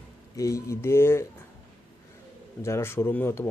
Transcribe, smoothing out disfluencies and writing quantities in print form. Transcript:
এই ঈদে যারা শোরুমে অথবা